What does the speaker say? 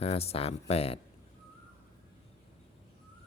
538